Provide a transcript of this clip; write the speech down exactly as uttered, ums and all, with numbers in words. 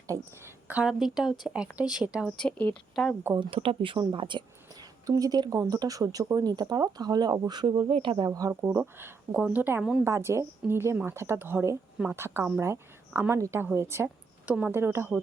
একটাই খারাপ দিকটা হচ্ছে একটাই, সেটা হচ্ছে এটার গন্ধটা ভীষণ বাজে। তুমি যদি এর গন্ধটা সহ্য করে নিতে পারো তাহলে অবশ্যই বলবো এটা ব্যবহার করো। গন্ধটা এমন বাজে, নিলে মাথাটা ধরে, মাথা কামড়ায়। আমার এটা হয়েছে, তোমাদের ওটা।